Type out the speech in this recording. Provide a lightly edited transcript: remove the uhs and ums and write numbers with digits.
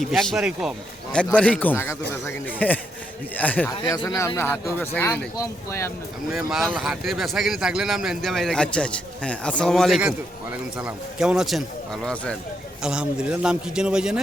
বেশি? একবারই কম। একবারেই কম। টাকা তো বেচা কিনি কম। হাটে আছে না, আমরা হাটেও বেচা কিনি নেই। কম কয় আপনি। আপনি মাল হাটে বেচা কিনি থাকলে না আপনি এনতে বাইরে। আচ্ছা আচ্ছা, হ্যাঁ, আসসালামু আলাইকুম। ওয়ালাইকুম সালাম। কেমন আছেন? ভালো আছেন? আলহামদুলিল্লাহ। নাম কি যেন ভাই জানেন?